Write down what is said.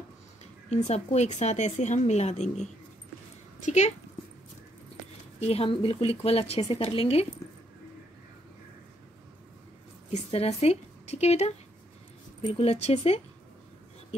इन सबको एक साथ ऐसे हम मिला देंगे, ठीक है। ये हम बिल्कुल इक्वल अच्छे से कर लेंगे इस तरह से, ठीक है बेटा, बिल्कुल अच्छे से।